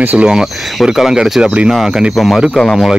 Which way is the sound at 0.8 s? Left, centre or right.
Centre.